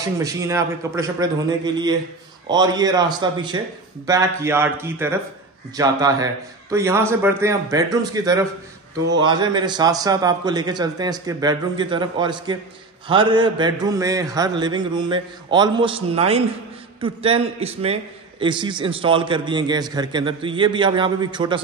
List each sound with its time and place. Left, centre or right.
0.2 s a man's voice: centre